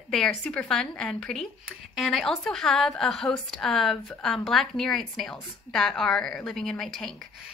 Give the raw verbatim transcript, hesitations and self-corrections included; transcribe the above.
They are super fun and pretty. And I also have a host of um, black nerite snails that are living in my tank.